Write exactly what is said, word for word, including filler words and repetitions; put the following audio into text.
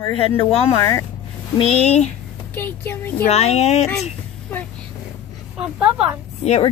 We're heading to Walmart. Me, Riot. My, my, my bubba. Yeah, we're